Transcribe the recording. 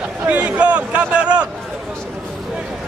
Be gone, Cameron!